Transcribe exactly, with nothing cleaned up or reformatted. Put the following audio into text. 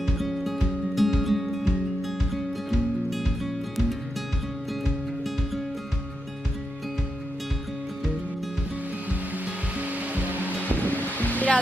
Biraz.